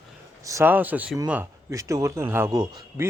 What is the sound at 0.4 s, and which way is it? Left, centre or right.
Speech, centre.